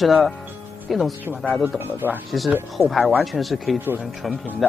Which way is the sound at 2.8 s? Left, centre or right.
Centre.